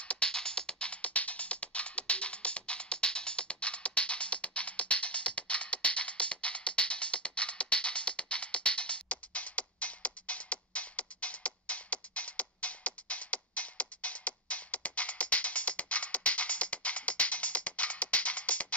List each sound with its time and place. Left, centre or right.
0.1 s music: left
1.0 s music: left